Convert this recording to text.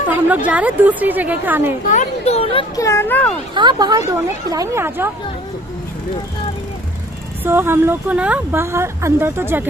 तो हम लोग जा रहे हैं दूसरी जगह खाने। बाहर डोनट खिलाना। हाँ बाहर डोनट खिलाएंगे, आ जाओ। सो हम लोग को ना बाहर अंदर तो जगह।